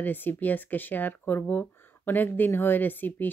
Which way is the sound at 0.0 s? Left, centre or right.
Left.